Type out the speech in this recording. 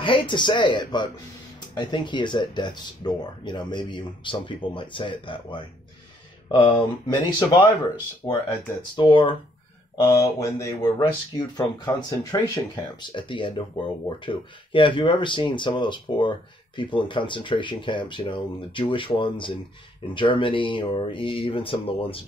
I hate to say it, but I think he is at death's door. You know, maybe some people might say it that way. Many survivors were at death's door when they were rescued from concentration camps at the end of World War II. Yeah, if you've ever seen some of those poor people in concentration camps, you know, the Jewish ones in Germany, or even some of the ones